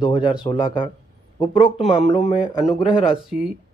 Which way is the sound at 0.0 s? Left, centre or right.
Centre.